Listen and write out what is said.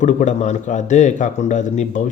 కూడా మానుకో. అదే కాకుండా అది నీ భవిష్యత్తు.